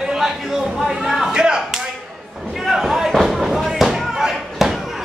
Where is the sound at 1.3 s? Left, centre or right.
Centre.